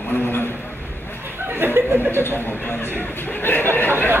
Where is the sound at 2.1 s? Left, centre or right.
Left.